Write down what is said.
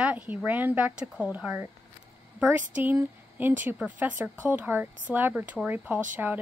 He ran back to Coldheart. Bursting into Professor Coldheart's laboratory, Paul shouted.